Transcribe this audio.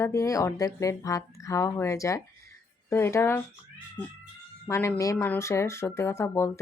দিয়ে অর্ধেক প্লেট ভাত খাওয়া হয়ে যায়। তো এটা মানে মেয়ে মানুষের সত্যি কথা বলতে।